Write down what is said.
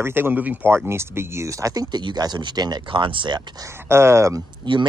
Everything with moving part needs to be used. I think that you guys understand that concept. You may